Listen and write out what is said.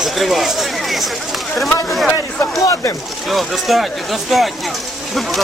Тримайте двері, заходимо! Все, достатньо, достатньо.